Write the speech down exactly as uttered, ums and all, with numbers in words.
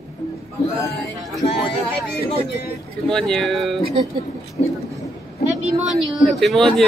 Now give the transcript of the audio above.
Bye. Happy Monyu. Happy Monyu. Happy Monyu. Happy Monyu.